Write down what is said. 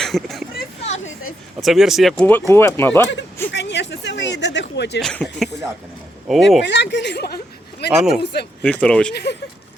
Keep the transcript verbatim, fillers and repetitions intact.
Присаджуйтесь. А це версія куве- куветна, да? Ну, звісно, це виїде де хочеш. Тут поляки немає. О, Пиляки нема. Ми а ну, натрусимо. Вікторович.